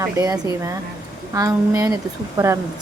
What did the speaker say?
அப்படியே தான் செய்வேன். ஆனால் உண்மையாக நேற்று சூப்பராக இருந்துச்சு.